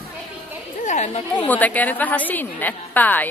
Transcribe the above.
Mummu tekee nyt vähän sinne päin.